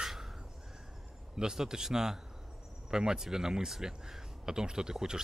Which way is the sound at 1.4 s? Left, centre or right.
Centre.